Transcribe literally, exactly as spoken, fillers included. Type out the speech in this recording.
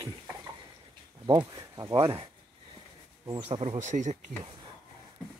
Aqui. Tá bom? Agora vou mostrar pra vocês aqui, ó.